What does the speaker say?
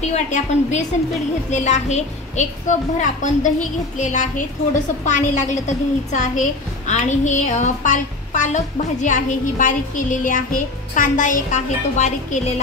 वाटी आपण बेसन पीठ घेतलेलं आहे, 1 कप भर आपण दही घेतलेलं आहे, थोडंसं पाणी लागलं तर घ्यायचं आहे. आणि हे पालक भाजी आहे, ही बारीक केलेली आहे. कांदा एक आहे तो बारीक केलेला.